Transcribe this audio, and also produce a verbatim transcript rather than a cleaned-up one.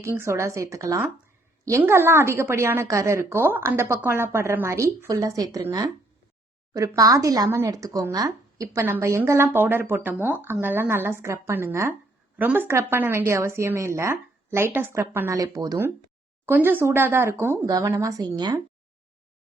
Baking soda சேர்த்துக்கலாம். எங்கெல்லாம் அதிகப்படியான கறை இருக்கோ அந்த பக்கம்லாம் படுற மாதிரி ஃபுல்லாக சேர்த்துருங்க. ஒரு பாதி லெமன் எடுத்துக்கோங்க. இப்போ நம்ம எங்கெல்லாம் பவுடர் போட்டோமோ அங்கெல்லாம் நல்லா ஸ்க்ரப் பண்ணுங்க. ரொம்ப ஸ்க்ரப் பண்ண வேண்டிய அவசியமே இல்லை, லைட்டாக ஸ்க்ரப் பண்ணாலே போதும். கொஞ்சம் சூடாக தான் இருக்கும், கவனமாக செய்யுங்க.